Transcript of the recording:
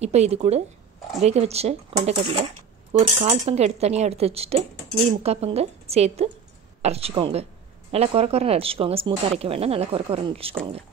இப்போ இது கூட வேக வச்ச கொண்டைக்கடலை ஒரு கால் பங்கு எடுத்து தனியாக எடுத்து வச்சுட்டு மீதி முக்கால் பங்கை சேர்த்து அரைச்சிக்கோங்க. நல்லா கொர கொரன்னு அரைச்சிக்கோங்க, ஸ்மூத்தாக அரைக்க வேணாம், நல்லா கொர கொரன்னு அரைச்சிக்கோங்க.